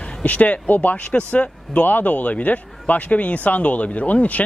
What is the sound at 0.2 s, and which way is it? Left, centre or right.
Speech, left.